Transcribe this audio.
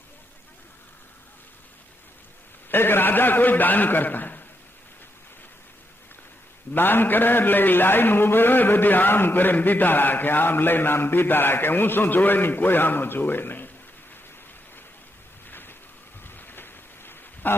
એક રાજા કોઈ દાન કરતા, દાન કરે એટલે લાઈન ઉભી હોય બધી, આમ કરીને દીધા રાખે, આમ લઈને આમ દીધા રાખે. હું શું જોવે નહીં, કોઈ આમ જોવે નહીં.